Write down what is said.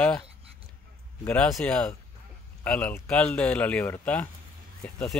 Gracias al alcalde de La Libertad que está haciendo.